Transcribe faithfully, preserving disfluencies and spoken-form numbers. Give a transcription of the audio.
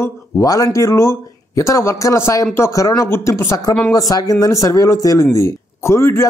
వాలంటీర్లు, ఇతర వర్కర్ల సాయంతో కరోనా గుర్తింపు సక్రమంగా సాగిందని సర్వేలో తేలింది. కోవిడ్.